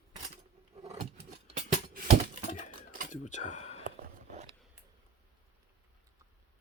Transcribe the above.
예, 어디 보자.